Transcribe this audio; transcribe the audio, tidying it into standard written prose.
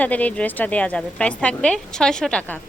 তাদের এই ড্রেসটা দেওয়া যাবে। প্রাইস থাকবে 600 টাকা।